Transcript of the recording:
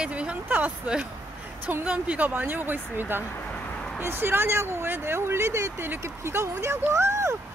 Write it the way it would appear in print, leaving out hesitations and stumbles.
지금 현타 왔어요. 점점 비가 많이 오고 있습니다. 이게 실화냐고, 왜 내 holiday 때 이렇게 비가 오냐고!